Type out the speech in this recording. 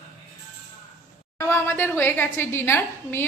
খাওয়া আমাদের হয়ে গেছে ডিনার। মেয়ে।